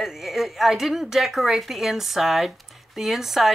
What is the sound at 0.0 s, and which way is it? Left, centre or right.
A woman's voice, centre.